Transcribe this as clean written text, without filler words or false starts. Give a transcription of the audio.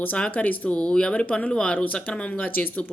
సహకరిస్తూ ఎవరి పనులు వారు సక్రమంగా చేస్తూ.